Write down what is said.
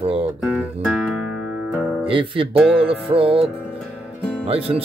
Frog. If you boil a frog nice and